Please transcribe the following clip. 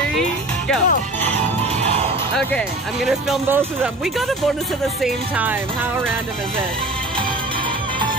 Go. Okay, I'm gonna film both of them. We got a bonus at the same time. How random is this?